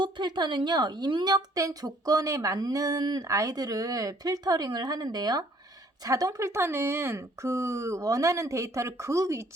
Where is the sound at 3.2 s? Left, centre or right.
Right.